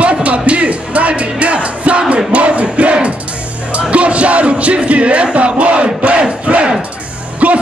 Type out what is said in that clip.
Посмотри на меня, самый модный тренд. Гоша Рубчинский, это мой best friend.